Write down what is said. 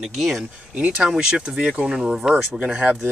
And again, anytime we shift the vehicle in reverse, we're going to have